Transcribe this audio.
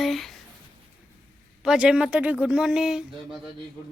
પપ્પા, જય માતાજી, ગુડ મોર્નિંગ. જય માતાજી, ગુડ.